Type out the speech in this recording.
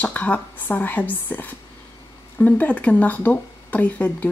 كنعشقها الصراحة بزاف. من بعد كناخذوا طريفات ديال.